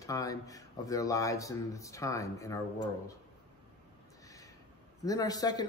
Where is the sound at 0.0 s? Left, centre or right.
Centre.